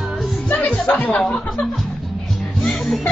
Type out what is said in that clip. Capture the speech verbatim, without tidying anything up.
Gusto mo?